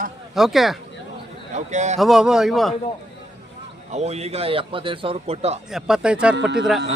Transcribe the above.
Okay. ಅವಕ್ಕೆ? ಅವು ಇವು. ಅವು ಈಗ 72,000 ಕೊಟ್ಟ. 75,000 ಕೊಟ್ಟಿದ್ರ.